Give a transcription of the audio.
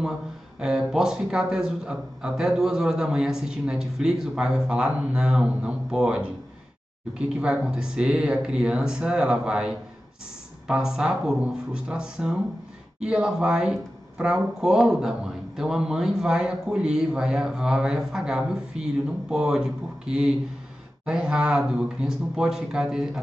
1, posso ficar até 2 horas da manhã assistindo Netflix? O pai vai falar: não, não pode. E o que que vai acontecer? A criança, ela vai passar por uma frustração e ela vai para o colo da mãe. Então a mãe vai acolher, vai afagar: meu filho, não pode, porque tá errado, a criança não pode ficar.